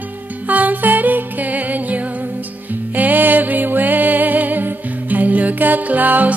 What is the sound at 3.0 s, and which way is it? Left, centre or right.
Music, right.